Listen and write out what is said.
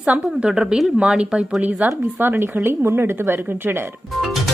சம்பவம் தொடர்பில் மானிப்பாய் போலீசார் விசாரணைகளை முன்னெடுத்து வருகின்றனர்.